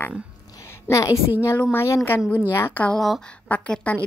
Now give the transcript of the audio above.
Nah, isinya lumayan kan Bun ya, kalau paketan.